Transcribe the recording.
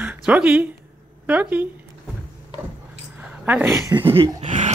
Smokey! Smokey! Hi, lady.